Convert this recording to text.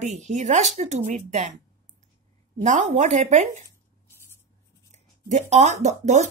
He rushed to meet them. Now what happened? Those